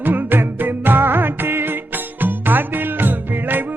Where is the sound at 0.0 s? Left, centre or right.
Right.